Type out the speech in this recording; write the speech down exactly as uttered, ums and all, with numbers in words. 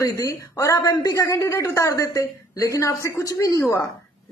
रही थी और आप एमपी का कैंडिडेट उतार देते, लेकिन आपसे कुछ भी नहीं हुआ।